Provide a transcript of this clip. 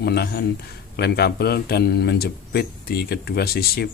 Menahan lem kabel dan menjepit di kedua sisi.